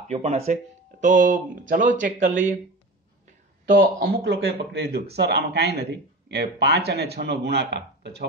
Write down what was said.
આપ્યો પણ હશે. તો ચલો ચેક કરી લઈએ. તો અમુક લોકોએ પકડી લીધું, સર આમાં કાંઈ નથી, એ 5 અને 6 નો ગુણાકાર તો 6.